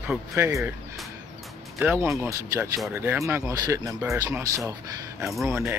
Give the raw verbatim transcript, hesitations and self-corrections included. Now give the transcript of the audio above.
Prepared that I wasn't gonna subject y'all to that. I'm not gonna sit and embarrass myself and ruin the